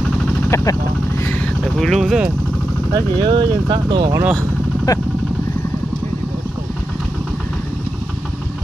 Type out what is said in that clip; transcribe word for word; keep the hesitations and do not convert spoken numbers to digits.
Để phụ lưu rồi. Ta chỉ ơi, nhưng sao đỏ nó.